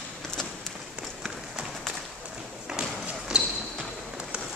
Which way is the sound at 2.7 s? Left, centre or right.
Centre.